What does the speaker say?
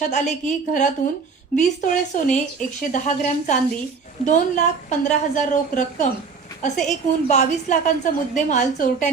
आले की घरातून 20 तोळे सोने, 110 ग्रॅम चांदी, 2,15,000 रोख रक्कम असे एकूण 22 लाखांचा मुद्देमाल चोरट्यांनी.